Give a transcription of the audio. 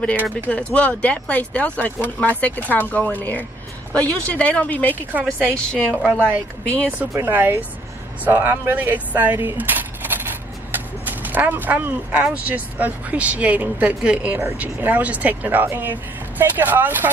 There because, well, that place, that was like my second time going there. But usually they don't be making conversation or like being super nice. So I'm really excited. I was just appreciating the good energy, and I was just taking it all in, taking all the